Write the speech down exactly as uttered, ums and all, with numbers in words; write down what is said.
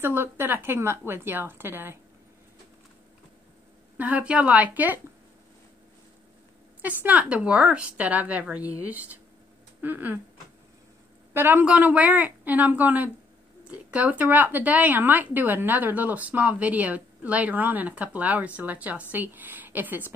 The look that I came up with, y'all, today. I hope y'all like it. It's not the worst that I've ever used. Mm-mm. But I'm gonna wear it, and I'm gonna go throughout the day. I might do another little small video later on in a couple hours to let y'all see if it's been.